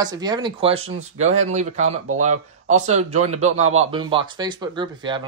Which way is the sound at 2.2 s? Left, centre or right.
Right.